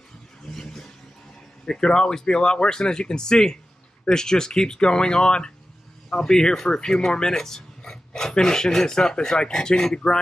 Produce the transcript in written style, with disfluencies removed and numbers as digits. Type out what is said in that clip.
It could always be a lot worse, and as you can see, this just keeps going on. I'll be here for a few more minutes finishing this up as I continue to grind.